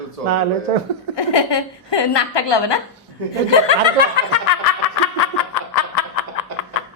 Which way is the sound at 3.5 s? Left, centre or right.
Left.